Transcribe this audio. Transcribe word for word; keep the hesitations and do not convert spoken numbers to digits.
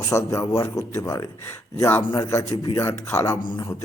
অসৎ ব্যবহার করতে পারে, যা আপনার কাছে বিরাট খারাপ মনে হতে।